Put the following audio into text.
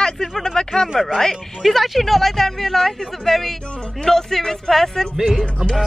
Acts in front of a camera, right? He's actually not like that in real life. He's a very not serious person. Me? I'm always